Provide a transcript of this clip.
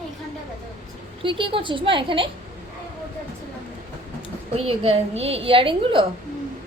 এখানটা ব্যথা হচ্ছে। তুই কি করছিস মা এখানে? গোছাচ্ছিলাম। ওই ইয়ে ইয়াররিংগুলো?